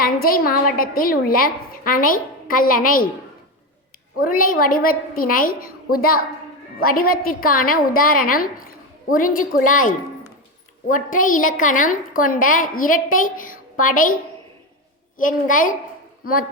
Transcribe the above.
தஞ்சை மாவட்டத்தில் உள்ள அணை கல்லணை. உருளை வடிவத்திற்கான உதாரணம் உறிஞ்சுக்குழாய். ஒற்றை இலக்கணம் கொண்ட இரட்டை படை எண்கள்.